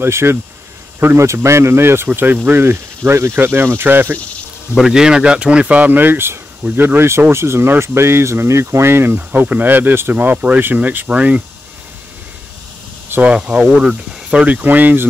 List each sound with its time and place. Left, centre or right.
0.0 s speech: right
4.7 s speech: centre
13.2 s speech: centre